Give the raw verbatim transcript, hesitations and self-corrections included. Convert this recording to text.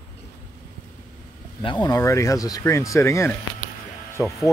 And that one already has a screen sitting in it. So four.